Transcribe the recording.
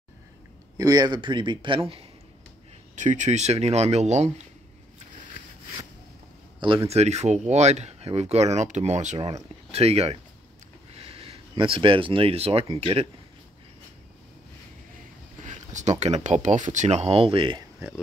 Here we have a pretty big panel, 2279mm long, 1134 wide, and we've got an optimizer on it, Tigo. And that's about as neat as I can get it. It's not going to pop off, it's in a hole there. That